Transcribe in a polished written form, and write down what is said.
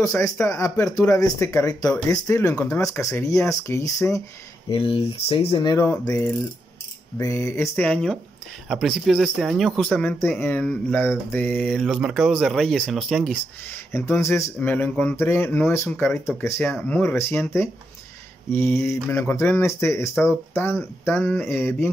A esta apertura de este carrito. Este lo encontré en las cacerías que hice el 6 de enero de este año, a principios de este año, justamente en la de los mercados de Reyes, en los tianguis. Entonces me lo encontré, no es un carrito que sea muy reciente, y me lo encontré en este estado tan bien.